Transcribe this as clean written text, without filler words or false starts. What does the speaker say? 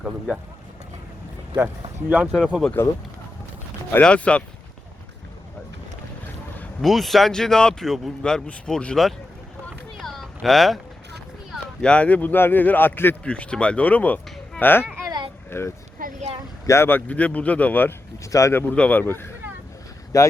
Bakalım gel. Gel. Şu yan tarafa bakalım. Ali Asaf. Bu sence ne yapıyor bunlar, bu sporcular? He? Yani bunlar nedir? Atlet büyük ihtimal, doğru mu? He? Evet. Evet. Hadi gel. Gel bak, bir de burada da var. İki tane burada var bak. Gel.